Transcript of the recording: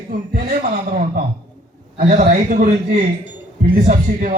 ఉంటేనే మనందరం ఉంటాం. అంచేత రైతు గురించి పిండి సబ్సిడీ.